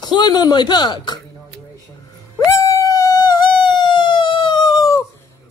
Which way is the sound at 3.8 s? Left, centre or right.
Left.